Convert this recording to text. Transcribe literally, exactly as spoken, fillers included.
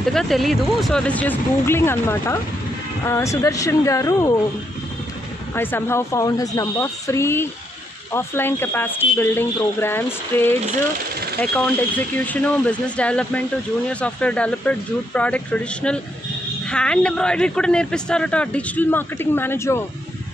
పెద్దగా తెలీదు. So I was just googling అనమాట. సుదర్శన్ గారు, I somehow found his number. Free offline capacity building programs, trades, account execution, business development, junior software developer, jute product, traditional hand embroidery కూడా నేర్పిస్తారట, digital marketing manager.